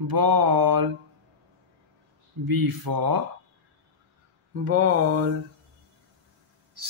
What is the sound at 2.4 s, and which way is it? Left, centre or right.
Speech, right.